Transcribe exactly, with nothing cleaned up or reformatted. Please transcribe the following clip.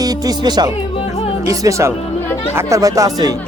একটু special special. Akter ভাই তো আছেই।